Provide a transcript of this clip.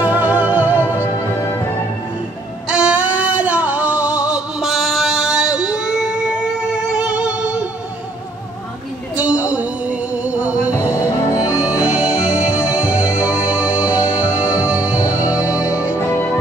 And of my world to me.